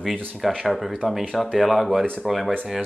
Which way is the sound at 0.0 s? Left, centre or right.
Centre.